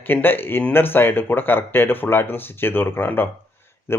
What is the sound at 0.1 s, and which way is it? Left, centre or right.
Speech, left.